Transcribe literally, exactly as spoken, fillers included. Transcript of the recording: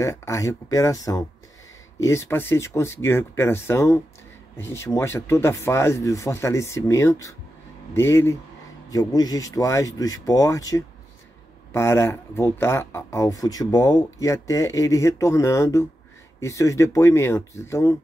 A recuperação. E esse paciente conseguiu a recuperação. A gente mostra toda a fase do fortalecimento dele, de alguns gestuais do esporte para voltar ao futebol e até ele retornando e seus depoimentos. Então,